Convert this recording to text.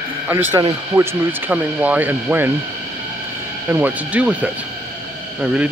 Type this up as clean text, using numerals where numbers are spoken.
Understanding which mood's coming, why and when, and what to do with it. I really